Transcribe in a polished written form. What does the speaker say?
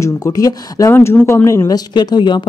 जून को, ठीक है। 11 जून को हमने इन्वेस्ट किया था। यहाँ पर।